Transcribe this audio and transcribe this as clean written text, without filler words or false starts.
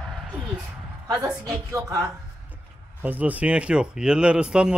İyi. Fazla sinek yok ha. Fazla sinek yok. Yerler ıslanma.